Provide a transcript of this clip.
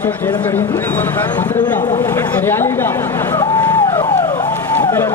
చేయడం జరిగింది. అందరూ కూడా ర్యాలీగా.